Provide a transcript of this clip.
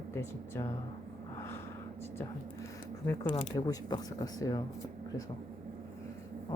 때 진짜 한 브메클만 150박스 깠어요. 그래서.